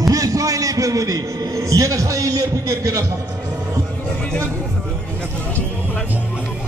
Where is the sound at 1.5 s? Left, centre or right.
Right.